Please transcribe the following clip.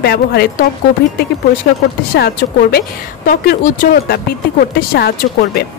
ব্যবহারে ত্বক গভীর থেকে পরিষ্কার করতে সাহায্য করবে, ত্বকের উজ্জ্বলতা বৃদ্ধি করতে সাহায্য করবে।